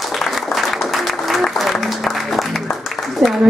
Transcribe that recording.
Stiamo.